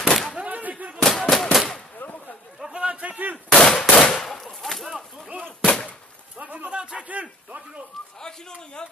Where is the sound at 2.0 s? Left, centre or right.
Left.